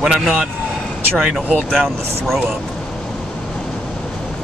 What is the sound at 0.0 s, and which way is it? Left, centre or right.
Speech, centre.